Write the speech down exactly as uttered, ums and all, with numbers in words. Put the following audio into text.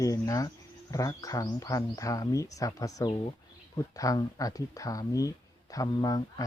นะ รักขังพันธามิสัพพโส พุทธังอธิษฐามิ ธัมมัง